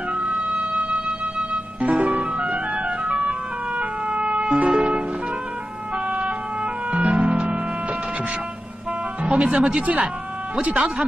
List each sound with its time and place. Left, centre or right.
0.1 s music: right
3.7 s emergency vehicle: right
4.7 s music: right
6.0 s music: right
9.2 s speech: right